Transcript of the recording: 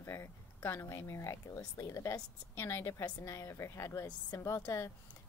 Gone away miraculously. The best antidepressant I ever had was Cymbalta.